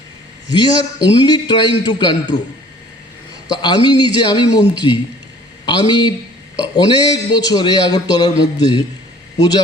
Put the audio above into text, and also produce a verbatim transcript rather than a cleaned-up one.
We are only trying to control. তো আমি নিজে, আমি মন্ত্রী, আমি অনেক বছর এই আগরতলার মধ্যে পূজা।